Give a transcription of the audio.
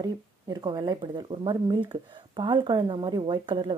இருக்கும் வெள்ளைப்படுதல், ஒரு மாதிரி மில்க் பால் கலந்த மாதிரி ஒயிட் கலரில்.